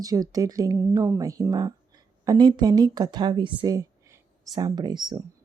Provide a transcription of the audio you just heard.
જ્યોતિર્લિંગનો મહિમા અને તેની કથા વિશે સાંભળીશું.